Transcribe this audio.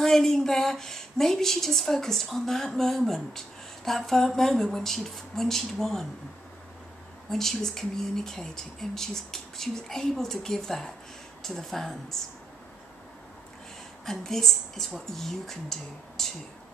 Smiling there. Maybe she just focused on that moment when she'd won, when she was communicating, and she was able to give that to the fans. And this is what you can do too.